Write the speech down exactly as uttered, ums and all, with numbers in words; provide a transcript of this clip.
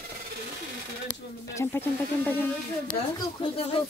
Пойдем, пойдем, пойдем, пойдем. Да? Ну, давай.